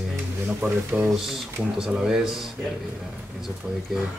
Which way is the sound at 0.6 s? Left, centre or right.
Right.